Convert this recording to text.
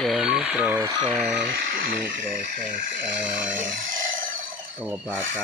Ya, ini proses pengeplakan.